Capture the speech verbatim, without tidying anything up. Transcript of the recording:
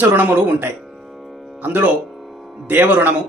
రుణములు ఉంటాయి. అందులో దేవరుణము.